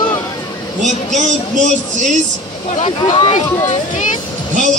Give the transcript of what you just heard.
What counts most is how.